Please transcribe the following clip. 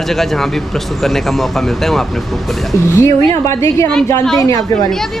जगह जहाँ भी प्रस्तुत करने का मौका मिलता है वहाँ अपने फोक को ले जाते हैं। ये हुई ना बात, देखिए हम जानते ही नहीं आपके बारे में।